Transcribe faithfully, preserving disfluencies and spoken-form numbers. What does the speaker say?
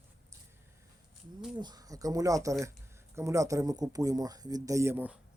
Ну, акумулятори. Акумулятори ми купуємо, віддаємо.